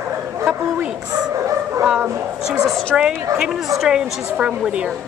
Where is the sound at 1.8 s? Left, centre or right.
Centre.